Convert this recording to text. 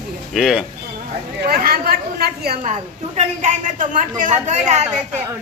એ કોઈ સાંભળતું નથી અમારું. ચૂંટણી ટાઈમે તો મત લેવા દોડ્યા આવે છે.